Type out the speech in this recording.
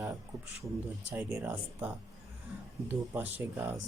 খুব সুন্দর সাইডে রাস্তা, দুপাশে গাছ।